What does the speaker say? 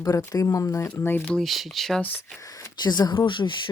Побратимам на найближчий час? Чи загрожує